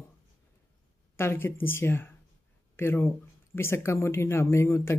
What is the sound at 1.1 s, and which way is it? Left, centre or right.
Speech, left.